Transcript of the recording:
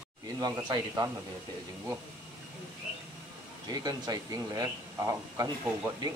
Tin vang ka chai di tan na ve te jing bu. Chu kan chai ting le, kahin po got ding.